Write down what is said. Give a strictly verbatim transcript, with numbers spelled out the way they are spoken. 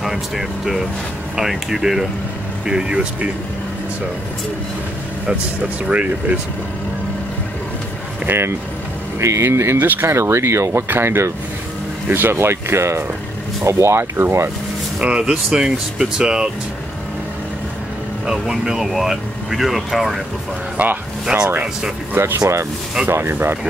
Timestamped uh, I N Q data via U S B. So that's that's the radio basically. And in in this kind of radio, what kind of is that, like uh, a watt or what? Uh, this thing spits out uh, one milliwatt. We do have a power amplifier. Ah, power that's the kind of stuff you That's what I'm okay. talking about.